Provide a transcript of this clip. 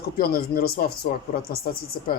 Kupiony w Mirosławcu akurat na stacji CPN.